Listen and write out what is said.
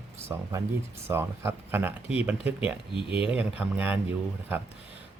2022 นะครับ ขณะที่บันทึกเนี่ย EA ก็ยังทำงานอยู่นะครับ